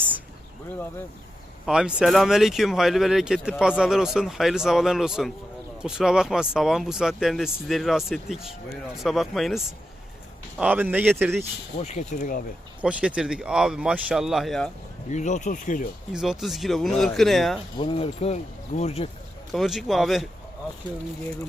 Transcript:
Buyur abi. Abi selamünaleyküm. Hayırlı bereketli pazarlar olsun. Hayırlı sabahlar olsun. Kusura bakma, sabahın bu saatlerinde sizleri rahatsız ettik. Kusura bakmayınız. Abi ne getirdik? Koç getirdik abi. Koç getirdik. Abi maşallah ya. 130 kilo. 130 kilo. Bunun ırkı ne ya? Bunun ırkı kıvırcık. Kıvırcık mı abi? Asya'nın yerli.